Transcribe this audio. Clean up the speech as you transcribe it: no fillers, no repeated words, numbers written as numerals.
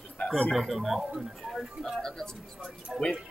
Go, go, go now. Go now. I've got some. Wait.